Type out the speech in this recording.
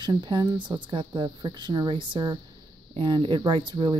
Pen, so it's got the FriXion eraser, and it writes really,